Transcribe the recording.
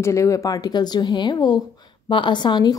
जले हुए पार्टिकल्स जो हैं वो बआसानी।